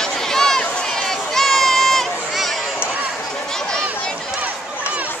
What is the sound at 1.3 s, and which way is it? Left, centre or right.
Crowd, centre.